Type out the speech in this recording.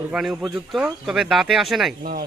কুরবানি উপযুক্ত, তবে দাঁতে আসে নাই? না।